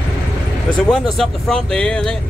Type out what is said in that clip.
There's a windlass up the front there, and that